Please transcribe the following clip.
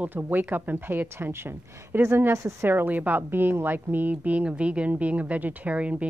To wake up and pay attention. It isn't necessarily about being like me, being a vegan, being a vegetarian, being